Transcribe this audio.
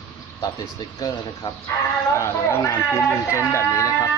ตัดติดสติกเกอร์นะครับ หรือว่างานปริ้น inkjet แบบนี้นะครับ